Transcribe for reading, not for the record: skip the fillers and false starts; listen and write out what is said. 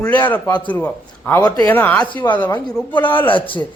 பிள்ளையாரை பார்த்துருவோம் அவர்கிட்ட, ஏன்னா ஆசீர்வாதம் வாங்கி ரொம்ப நாள் ஆச்சு.